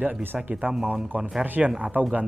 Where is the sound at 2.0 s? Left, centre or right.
Right.